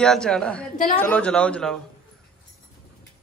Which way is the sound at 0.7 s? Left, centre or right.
Left.